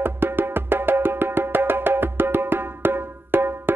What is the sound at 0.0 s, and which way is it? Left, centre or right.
Music, right.